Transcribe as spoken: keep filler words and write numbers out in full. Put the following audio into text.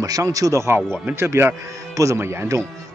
那么商丘的话，我们这边不怎么严重。